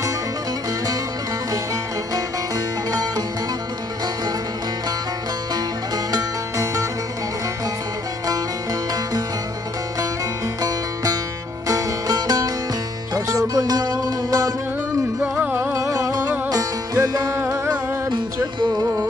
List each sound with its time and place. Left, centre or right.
2.1 s music: right
6.6 s music: right
11.6 s music: right
15.3 s music: right
15.8 s music: right
16.4 s music: right